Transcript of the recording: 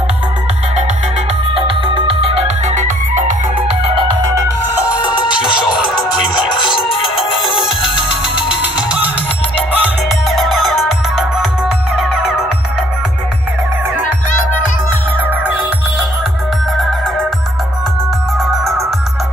Remix.